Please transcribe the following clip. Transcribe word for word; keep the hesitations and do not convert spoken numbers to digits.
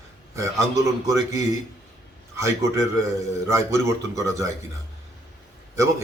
আন্দোলন করে কি হাইকোর্টের রায় পরিবর্তন করা যায় কিনা, এবং।